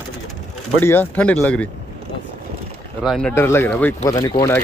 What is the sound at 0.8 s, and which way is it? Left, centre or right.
Speech, centre.